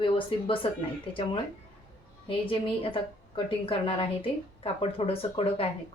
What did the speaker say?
व्यवस्थित बसत नाही. त्याच्यामुळे हे जे मी आता कटिंग करणार आहे ते कापड थोडंसं कडक आहे.